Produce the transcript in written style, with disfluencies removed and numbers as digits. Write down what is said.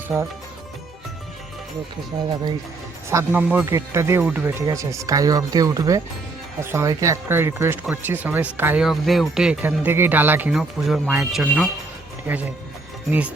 দক্ষিণেশ্বর দেখো, এই 7 নম্বর গেটটা দিয়ে উঠবে, ঠিক আছে, স্কাই ওয়াক দিয়ে উঠবে। আর সবাইকে একটা রিকোয়েস্ট করছি, সবাই স্কাই ওয়াক দিয়ে উঠে এখান থেকেই ডালা কিনো পুজোর মায়ের জন্য, ঠিক আছে। নিচ।